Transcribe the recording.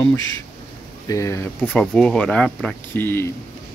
Vamos, por favor, orar para que